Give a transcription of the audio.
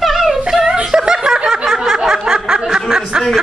Doing this thing.